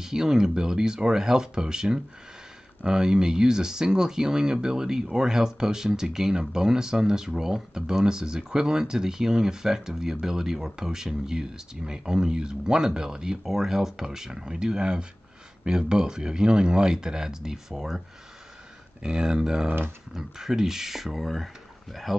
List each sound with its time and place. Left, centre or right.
0.0 s speech: centre
19.0 s speech: right; by 21.5 s centre